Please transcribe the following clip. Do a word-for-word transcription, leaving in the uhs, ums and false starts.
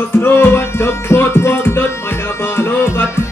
No one jump out, walk done, mad ball, oh God.